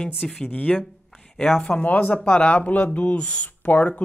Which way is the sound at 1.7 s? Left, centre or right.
Left.